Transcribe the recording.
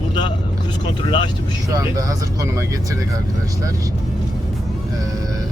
Burada cruise kontrolü açtı bu şekilde. Şu anda hazır konuma getirdik arkadaşlar.